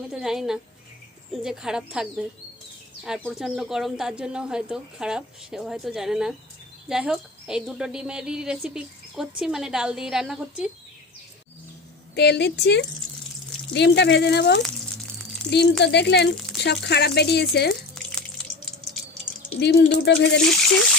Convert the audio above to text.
আমি তো জানি না যে খারাপ থাকবে, আর প্রচণ্ড গরম তার জন্য হয়তো খারাপ, সে হয়তো জানে না। যাই হোক, এই দুটো ডিমেরই রেসিপি করছি, মানে ডাল দিয়ে রান্না করছি। তেল দিচ্ছি, ডিমটা ভেজে নেব। ডিম তো দেখলেন সব খারাপ বেরিয়েছে। ডিম দুটো ভেজে নিচ্ছি।